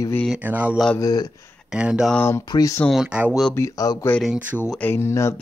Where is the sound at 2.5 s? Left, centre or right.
Left.